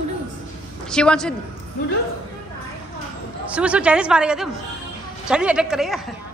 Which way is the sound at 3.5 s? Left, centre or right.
Centre.